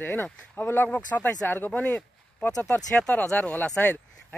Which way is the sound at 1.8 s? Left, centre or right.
Centre.